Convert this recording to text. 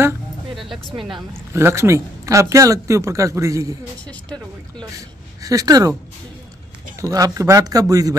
मेरा लक्ष्मी नाम है। लक्ष्मी, आप क्या लगती हो प्रकाशपुरी जी की? मैं सिस्टर हूँ, इकलौती। सिस्टर हो? तो आपकी बात कब हुई थी?